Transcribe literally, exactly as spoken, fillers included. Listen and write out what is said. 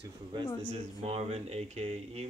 Two for Best. This is Marvin, aka E.